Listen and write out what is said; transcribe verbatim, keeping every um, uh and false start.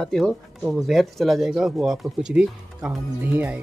हो तो वो व्यर्थ चला जाएगा, वो आपको कुछ भी काम नहीं आएगा।